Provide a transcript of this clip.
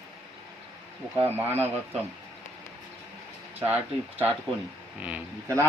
ఒక మానవత్వం చాటుకొని.